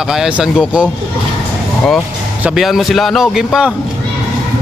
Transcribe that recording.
Kaya Son Goku. Oh, sabihan mo sila, ano, game pa.